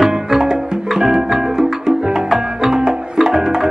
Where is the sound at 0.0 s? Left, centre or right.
Centre.